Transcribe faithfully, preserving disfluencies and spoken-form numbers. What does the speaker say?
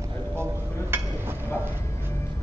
А это палка. Да.